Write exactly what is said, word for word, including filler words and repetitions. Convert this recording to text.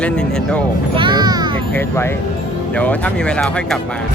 เล่น Nintendo เราซื้อ Express ไว้ เดี๋ยวถ้ามีเวลาค่อยกลับมา